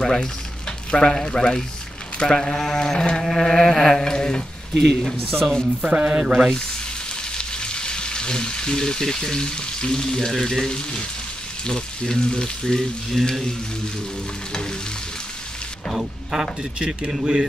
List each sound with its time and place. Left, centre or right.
0.0 s speech: centre
3.2 s a sound: centre
3.5 s speech: centre
5.9 s speech: right
7.3 s speech: left
11.6 s speech: centre
14.5 s stir: left
15.9 s speech: centre
16.7 s speech: right